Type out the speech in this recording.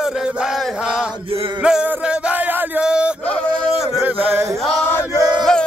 Réveil a lieu. Le réveil a lieu. Le réveil a lieu.